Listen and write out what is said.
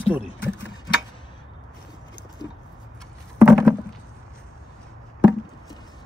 Story.